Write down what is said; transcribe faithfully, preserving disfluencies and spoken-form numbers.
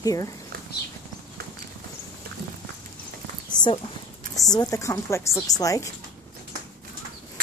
Here. So this is what the complex looks like.